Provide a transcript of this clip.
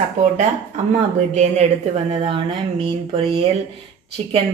சப்போட்டா அம்மா வீட்லேருந்து எடுத்து வந்ததான மீன் பொரியல், சிக்கன்.